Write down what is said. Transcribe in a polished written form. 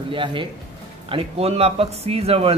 आहे आणि कोनमापक सी जवळ.